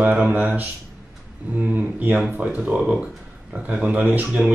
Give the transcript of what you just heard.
Áramlás, ilyenfajta dolgokra kell gondolni, és ugyanúgy.